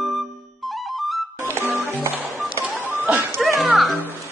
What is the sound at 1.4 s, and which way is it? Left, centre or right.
Music, right.